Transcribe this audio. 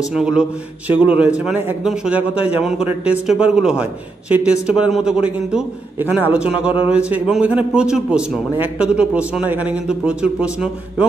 প্রশ্নগুলো সেগুলো রয়েছে। মানে একদম সোজা কথায় যেমন করে টেস্ট পেপারগুলো হয় সেই টেস্ট পেপারের মতো করে কিন্তু এখানে আলোচনা করা রয়েছে। এবং এখানে প্রচুর প্রশ্ন, মানে একটা দুটো প্রশ্ন না, এখানে কিন্তু প্রচুর প্রশ্ন এবং